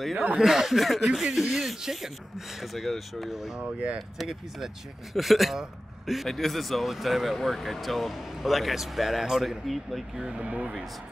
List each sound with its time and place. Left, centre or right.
0.1 s speech: right
0.4 s speech: centre
1.2 s speech: centre
10.2 s speech: right